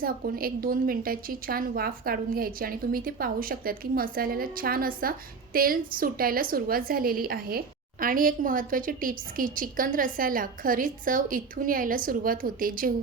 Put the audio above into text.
झाकून 1-2 मिनटाची छान वाफ काढून घ्यायची आणि तुम्ही इथे पाहू शकतात की मसाल्याला छान असा तेल सुटायला सुरुवात झालेली आहे. आणि एक महत्त्वाची टिप्स की चिकन रसाला खरी चव इथून यायला सुरुवात होते जेव्हा.